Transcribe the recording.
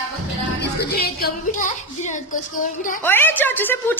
इसको जुनैद के ऊपर बिठाया, जुनैद को इसके ऊपर बिठाया। ओए चाचू से पूछ।